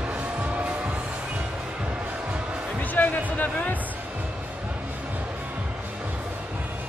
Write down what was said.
Hey Michael, nicht so nervös?